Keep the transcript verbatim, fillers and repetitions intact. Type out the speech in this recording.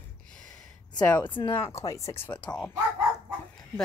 So it's not quite six foot tall. But